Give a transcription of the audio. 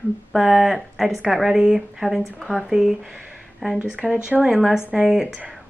But I just got ready, having some coffee, and just kind of chilling. Last night